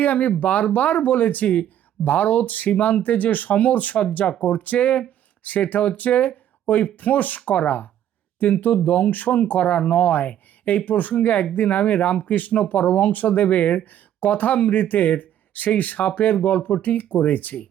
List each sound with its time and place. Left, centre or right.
0.0 s speech: left